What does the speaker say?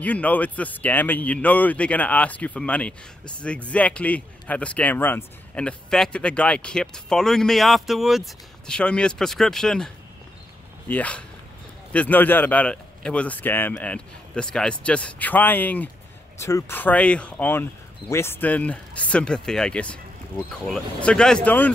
You know it's a scam and you know they're gonna ask you for money. This is exactly how the scam runs. And the fact that the guy kept following me afterwards to show me his prescription, yeah, there's no doubt about it. It was a scam, and this guy's just trying to prey on Western sympathy, I guess you would call it. So guys, don't